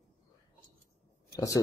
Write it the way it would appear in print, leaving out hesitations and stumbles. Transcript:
Giả sử.